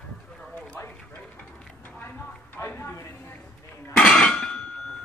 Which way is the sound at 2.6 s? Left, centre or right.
Left.